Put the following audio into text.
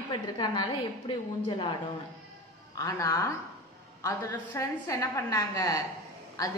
இருக்கறனால எப்படி ஊஞ்சல் ஆடும்? ஆனால் அதோட ஃப்ரெண்ட்ஸ் என்ன பண்ணாங்க? அது.